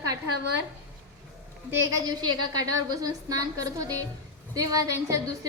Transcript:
काठावर ते एका दिवशी एका काठावर बसून स्नान करत होते, तेव्हा त्यांच्या दुसऱ्या.